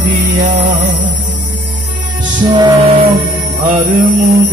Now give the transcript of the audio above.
দিয়া সব।